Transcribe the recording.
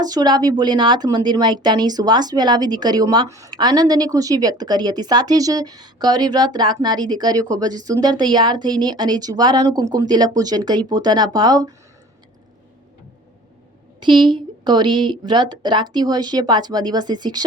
છોડાવી ભોલેનાથ મંદિરમાં એકતાની સુવાસ ફેલાવી દીકરીઓમાં આનંદ અને ખુશી વ્યક્ત કરી હતી. સાથે જ ગૌરી વ્રત રાખનારી દીકરીઓ ખૂબ જ સુંદર તૈયાર થઈને અને જુવારાનું કુમકુમ તિલક પૂજન કરી પોતાના ભાવથી ગૌરી વ્રત રાખતી હોય છે. પાંચમા દિવસે શિક્ષક.